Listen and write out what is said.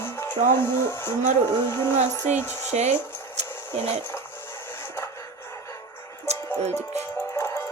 Şu an bunları öldürmezse hiçbir şey. Yine öldük.